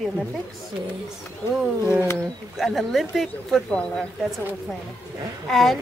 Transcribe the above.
The Olympics? Yes. Ooh, an Olympic footballer. That's what we're planning. And